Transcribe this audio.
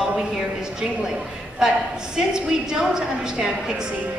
All we hear is jingling. But since we don't understand Pixie,